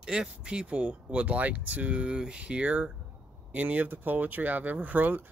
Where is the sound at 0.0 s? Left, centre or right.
Centre.